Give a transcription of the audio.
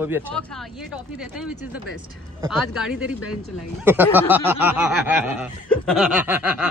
वो भी अच्छा है। हाँ, ये टॉफी देते हैं which is the best. आज गाड़ी तेरी बहन चलाई।